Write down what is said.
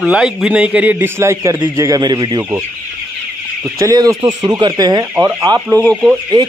Like भी नहीं करिए, डिसलाइक कर दीजिएगा मेरे वीडियो को। तो चलिए दोस्तों शुरू करते हैं। और आप लोगों को एक